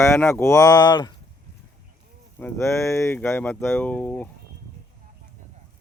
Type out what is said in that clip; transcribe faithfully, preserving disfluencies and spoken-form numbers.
ગાયના ગોવાળ. જય ગાય માતા.